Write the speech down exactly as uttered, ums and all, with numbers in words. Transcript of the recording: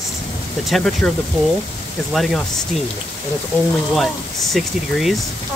The temperature of the pool is letting off steam, and it's only, what, sixty degrees?